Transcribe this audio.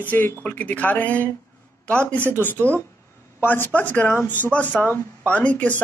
इसे खोल के दिखा रहे हैं। तो आप इसे दोस्तों 5-5 ग्राम सुबह शाम पानी के साथ।